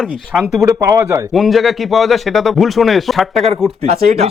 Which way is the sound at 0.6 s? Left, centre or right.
Right.